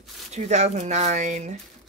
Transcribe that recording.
2009.